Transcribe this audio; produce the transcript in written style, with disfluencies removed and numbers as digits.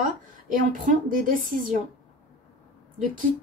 Et on prend des décisions de